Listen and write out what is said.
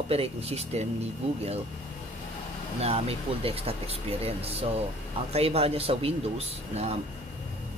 Operating system ni Google na may full desktop experience. So, ang kaibahan niya sa Windows na